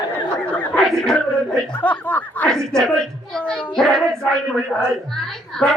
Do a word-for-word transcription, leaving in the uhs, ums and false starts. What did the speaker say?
अशी खरं नाही, अशी चटाई. हे गायनी म्हणे.